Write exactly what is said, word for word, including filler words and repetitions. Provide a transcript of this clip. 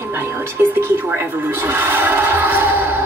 Symbiote is the key to our evolution.